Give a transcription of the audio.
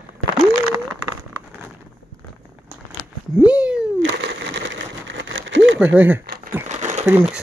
Mew. Mew. Right here. Pretty mix.